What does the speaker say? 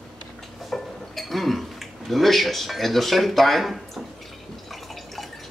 Delicious. At the same time,